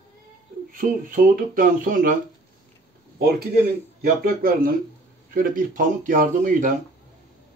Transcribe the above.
Su soğuduktan sonra orkidenin yapraklarını şöyle bir pamuk yardımıyla.